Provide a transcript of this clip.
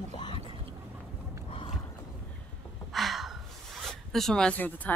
The back. This reminds me of the time.